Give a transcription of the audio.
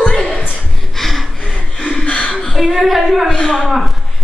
Lit.